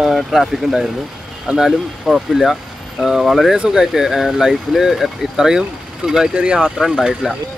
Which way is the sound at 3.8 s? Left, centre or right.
Centre.